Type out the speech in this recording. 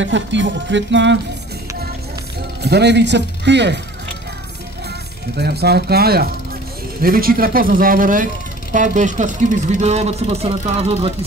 Jako tým od května. Kdo nejvíce pije? Je tady napsáno Kája. Největší trapas na závodech, pád Běžkařský z video, třeba se natáhl.